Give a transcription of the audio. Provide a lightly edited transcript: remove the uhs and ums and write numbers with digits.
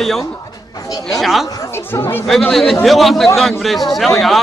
Jan? Ja. Wij willen jullie heel hartelijk bedanken voor deze gezellige avond.